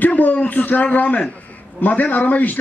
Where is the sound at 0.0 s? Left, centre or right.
Left.